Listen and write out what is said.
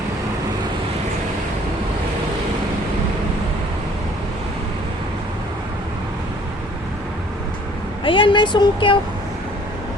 Ayan, may sungkyaw.